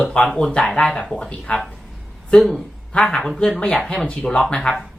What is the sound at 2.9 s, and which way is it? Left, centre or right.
Speech, centre.